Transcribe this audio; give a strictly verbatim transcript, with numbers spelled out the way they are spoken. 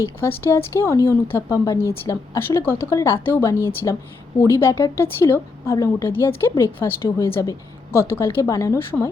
ব্রেকফাস্টে আজকে অনিয়ন উথাপ্পাম বানিয়েছিলাম। আসলে গতকাল রাতেও বানিয়েছিলাম, ওরই ব্যাটারটা ছিল, ভাবলাম ওটা দিয়ে আজকে ব্রেকফাস্টেও হয়ে যাবে। গতকালকে বানানোর সময়।